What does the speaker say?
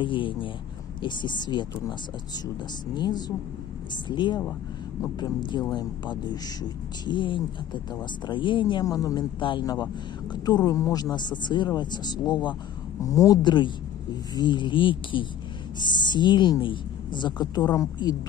Если свет у нас отсюда снизу, слева, мы прям делаем падающую тень от этого строения монументального, которую можно ассоциировать со словом «мудрый», «великий», «сильный», за которым идут.